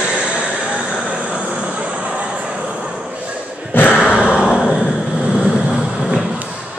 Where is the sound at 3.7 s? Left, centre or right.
Left.